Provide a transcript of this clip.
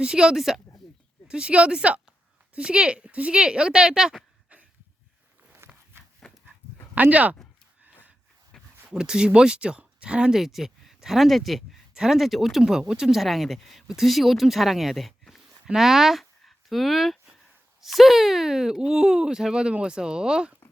두식이 어딨어? 두식이 어딨어? 두식이, 두식이 여기 있다, 여기 있다. 앉아. 우리 두식 멋있죠? 잘 앉아있지? 잘 앉아있지? 잘 앉아있지? 옷 좀 보여. 옷 좀 자랑해야 돼. 우리 두식이 옷 좀 자랑해야 돼. 하나, 둘, 셋. 오, 잘 받아 먹었어.